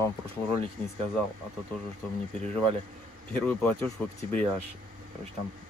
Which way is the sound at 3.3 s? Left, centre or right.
Centre.